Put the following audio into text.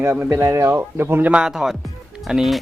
ก็ไม่เป็นไรแล้ว เดี๋ยวผมจะมาถอดอันนี้